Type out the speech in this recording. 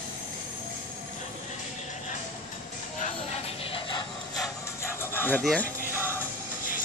Lihat ya.